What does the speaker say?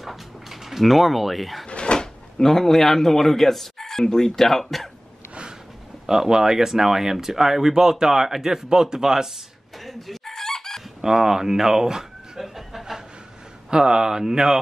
Normally I'm the one who gets bleeped out. Well, I guess now I am too. All right, we both are. I did for both of us. Oh no. Oh no.